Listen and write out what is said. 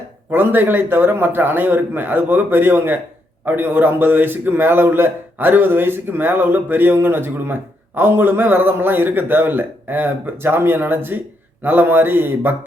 குழந்தைகளை தவிர மற்ற அனைவருக்குமே, அது போக பெரியவங்க அப்படின்னு ஒரு 50 வயசுக்கு மேலே உள்ள 60 வயசுக்கு மேலே உள்ள பெரியவங்கன்னு வச்சுக்கிடுமே, அவங்களுமே விரதமெல்லாம் இருக்க தேவையில்லை. சாமியை நினச்சி நல்ல மாதிரி பக்தி.